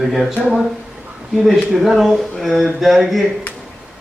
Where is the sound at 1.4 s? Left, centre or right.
Centre.